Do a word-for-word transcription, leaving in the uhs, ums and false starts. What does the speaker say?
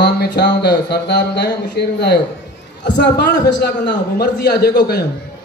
में छा हूंदा आहियो, सरदार हूंदा आहियो, मुशीर हूंदा आहियो? असां पाण फ़ैसिला कंदा आहियूं, पोइ मर्ज़ी आहे जेको कयूं।